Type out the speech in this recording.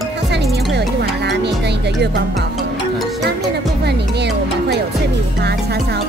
套餐里面会有一碗拉面跟一个月光宝盒。拉面的部分里面我们会有脆皮五花、叉烧。